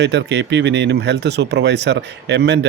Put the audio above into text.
KP വിനയനും health supervisor MN.